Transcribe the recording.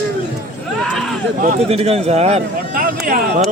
కొత్త తిండికాని సార్.